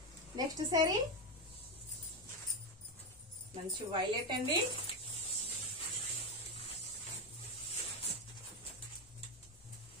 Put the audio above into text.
Next sari మంచి violet అండి.